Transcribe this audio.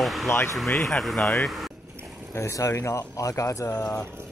Lie to me, I don't know. So I got a.